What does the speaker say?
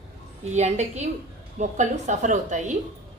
ఈ ఎండకి మొక్కలు సఫర్ అవుతాయి.